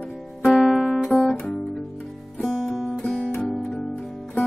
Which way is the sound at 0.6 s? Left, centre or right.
Centre.